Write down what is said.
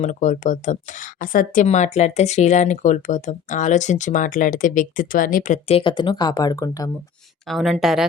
కోల్పోతాం. అసత్యం మాట్లాడితే శీలాన్ని కోల్పోతాం. ఆలోచించి మాట్లాడితే వ్యక్తిత్వాన్ని, ప్రత్యేకతను కాపాడుకుంటాము. అవునంటారా?